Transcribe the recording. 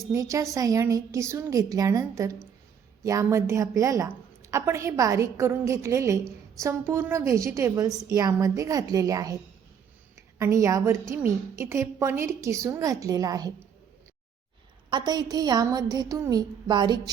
किसणीच्या साहाय्याने किसून घेतल्यानंतर यामध्ये आपल्याला आपण हे बारीक करून घेतलेले संपूर्ण व्हेजिटेबल्स यामध्ये घातलेले आहेत आणि यावरती मी इथे पनीर किसून घातलेलं आहे. आता इथे यामध्ये तुम्ही बारीक.